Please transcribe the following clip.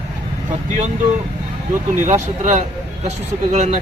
ಪ್ರತಿಯೊಂದು ಇವತ್ತು ನಿರಾಶ್ರಿತರ ಕಷ್ಟ ಸುಖಗಳನ್ನು.